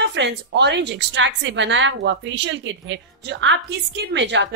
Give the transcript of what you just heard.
Friends, orange extract से बनाया हुआ फेशियल किट है जो आपकी स्किन में जाकर।